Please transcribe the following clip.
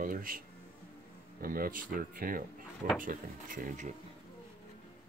Others. And that's their camp. Whoops, I can change it.